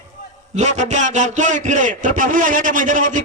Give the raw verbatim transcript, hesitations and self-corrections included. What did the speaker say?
जो सध्या गाजतोय इकडे. तर पाहूया या मैदानावरती.